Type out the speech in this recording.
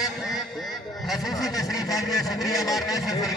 خصوصی تشریف آوری، شکریہ مہر ناصر۔